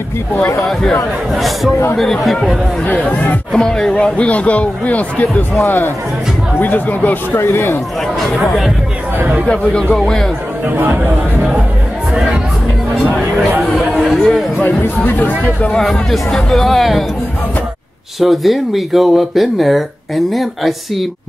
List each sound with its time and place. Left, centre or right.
2.0 s speech: centre
2.8 s speech: left
3.5 s a man's voice: centre
5.6 s a man's voice: left
7.3 s a man's voice: left
8.4 s speech: centre
9.5 s a man's voice: centre
13.6 s speech: centre
15.0 s speech: left
15.8 s speech: centre
18.2 s speech: centre